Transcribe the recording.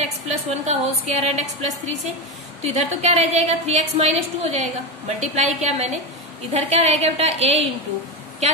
X plus 1 का whole square and x plus 3 से, तो इधर तो क्या रह जाएगा, 3x minus 2 हो जाएगा। मल्टीप्लाई किया मैंने, इधर क्या रहेगा बेटा, ए इंटू क्या।